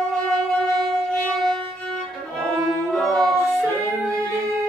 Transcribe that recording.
Allah sevdi.